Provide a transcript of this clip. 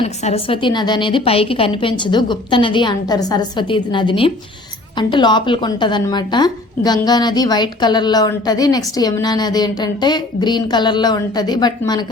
మనకి సరస్వతి నది అనేది పైకి కనిపించదు, గుప్త నది అంటారు సరస్వతి నదిని. అంటే లోపలికి ఉంటుంది అనమాట. గంగా నది వైట్ కలర్లో ఉంటుంది. నెక్స్ట్ యమునా నది ఏంటంటే గ్రీన్ కలర్లో ఉంటుంది. బట్ మనకు